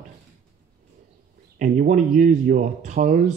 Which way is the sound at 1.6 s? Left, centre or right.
Right.